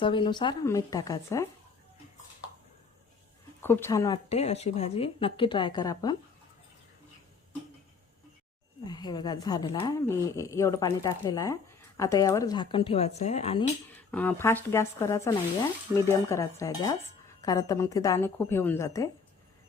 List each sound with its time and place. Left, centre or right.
0.0 s a woman's voice: centre
3.6 s a woman's voice: centre
8.8 s a woman's voice: centre
14.1 s a woman's voice: centre